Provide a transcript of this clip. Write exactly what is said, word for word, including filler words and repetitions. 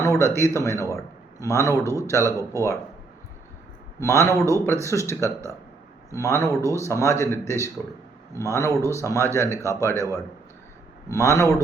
మానవుడు అతీతమైన వాడు. మానవుడు చాలా గొప్పవాడు. మానవుడు ప్రతిసృష్టికర్త. మానవుడు సమాజ నిర్దేశకుడు. మానవుడు సమాజాన్ని కాపాడేవాడు. మానవుడు.